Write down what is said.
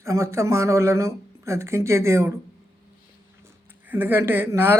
సమస్త మానవులను బ్రతికించే దేవుడు. ఎందుకంటే.